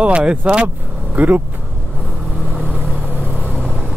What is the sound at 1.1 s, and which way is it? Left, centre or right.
Speech, right.